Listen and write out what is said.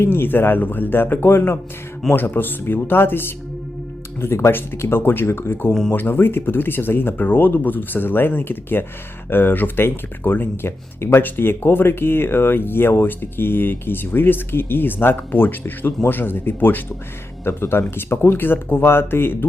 І це реально виглядає прикольно. Можна просто собі лутатись. Тут, як бачите, такий балкончик, в якому можна вийти, подивитися взагалі на природу, бо тут все зелененьке, таке жовтеньке, прикольненьке. Як бачите, є коврики, є ось такі якісь вивіски і знак почти, що тут можна знайти почту. Тобто там якісь пакунки запакувати.